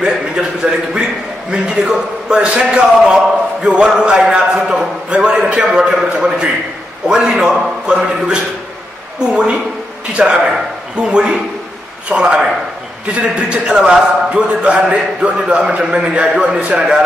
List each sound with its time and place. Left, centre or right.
0.0 s a man's voice: centre